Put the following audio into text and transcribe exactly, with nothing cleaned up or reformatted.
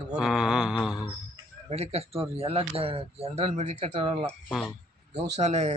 ಹಾಂ ಹಾಂ ಹಾಂ ಹಾಂ ಮೆಡಿಕಲ್ ಸ್ಟೋರ್ ಎಲ್ಲ general medical store ಅಲ್ಲ. ಹಾಂ. ಗೌಶಾಲೆ.